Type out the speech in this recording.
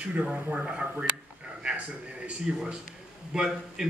Toot our own horn about how great NASA and the NAC was, but in